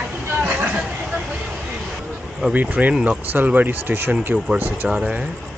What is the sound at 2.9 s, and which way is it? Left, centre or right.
Speech, centre.